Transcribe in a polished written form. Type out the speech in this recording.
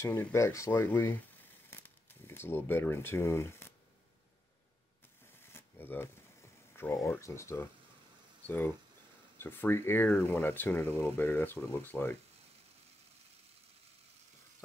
Tune it back slightly. It gets a little better in tune as I draw arcs and stuff. So to free air when I tune it a little better, that's what it looks like.